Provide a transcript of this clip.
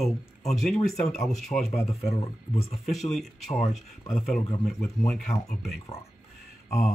On January 7th, I was officially charged by the federal government with one count of bank fraud.